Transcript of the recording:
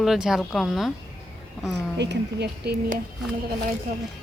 ঝাল কম না? এইখান থেকে একটাই নিয়ে অন্য জায়গায় লাগাইতে হবে।